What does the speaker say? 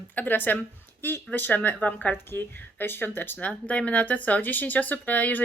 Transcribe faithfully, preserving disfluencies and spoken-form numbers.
adresem i wyślemy Wam kartki e, świąteczne. Dajmy na to co, dziesięć osób, e, jeżeli